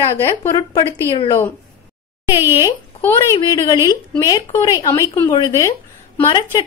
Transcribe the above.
பொருட்படுத்தியுள்ளோம். கூரை வீடுகளில் மேற்கூரை அமைக்கும் பொழுது மரச்சட்டை.